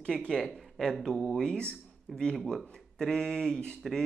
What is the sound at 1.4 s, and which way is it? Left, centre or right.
Speech, centre.